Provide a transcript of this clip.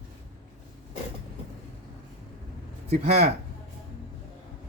15